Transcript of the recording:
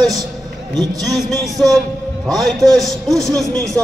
200 ming so'm, qaytish 300 ming so'm.